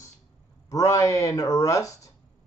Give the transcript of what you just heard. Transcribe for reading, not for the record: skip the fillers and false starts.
Bryan Rust.